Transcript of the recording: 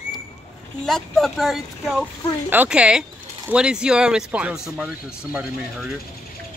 Let the birds go free. Okay. What is your response? Tell somebody because somebody may hurt it.